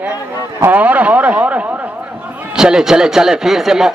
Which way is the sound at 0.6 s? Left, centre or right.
Right.